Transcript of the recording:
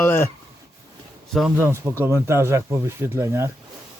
Ale sądząc po komentarzach, po wyświetleniach,